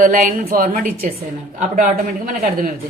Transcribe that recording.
Line format ఇచ్చేస్తాయి మనకు. అప్పుడు ఆటోమేటిక్గా మనకు అర్థమవుతుంది.